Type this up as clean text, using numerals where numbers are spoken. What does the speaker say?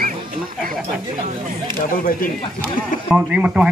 Double biting.